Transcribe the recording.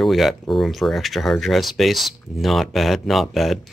We got room for extra hard drive space. Not bad, not bad.